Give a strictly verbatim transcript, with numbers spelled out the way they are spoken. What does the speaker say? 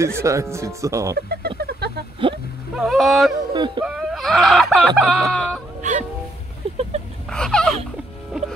있어, 할 수 있어. 아,